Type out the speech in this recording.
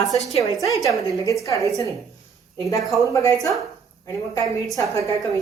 असंच ठेवायचं याच्यामध्ये, लगेच काढायचं नाही. एकदा खाऊन बघायचं आणि मग काय मीठ साखर काय कमी.